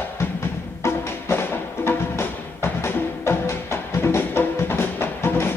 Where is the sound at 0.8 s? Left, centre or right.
Left.